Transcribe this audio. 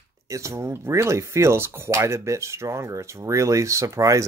It really feels quite a bit stronger. It's really surprising.